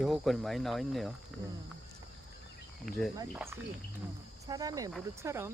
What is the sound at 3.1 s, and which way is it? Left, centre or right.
Speech, centre.